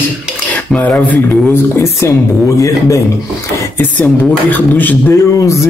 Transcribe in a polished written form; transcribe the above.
Maravilhoso com esse hambúrguer. Bem, esse hambúrguer dos deuses.